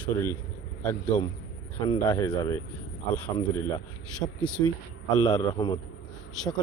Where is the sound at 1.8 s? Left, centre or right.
Centre.